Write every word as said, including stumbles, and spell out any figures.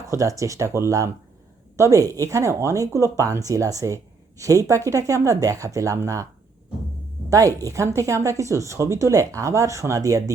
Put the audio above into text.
খোঁজার চেষ্টা করলাম, তবে এখানে অনেকগুলো পানচিল আছে, সেই পাখিটাকে আমরা দেখা পেলাম না। তাই এখান থেকে আমরা কিছু ছবি তুলে আবার সোনাদিয়ার দিকে।